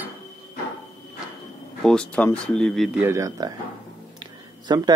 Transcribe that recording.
पोस्थमसली भी दिया जाता है।